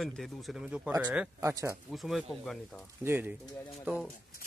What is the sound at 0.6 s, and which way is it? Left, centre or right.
Speech, centre.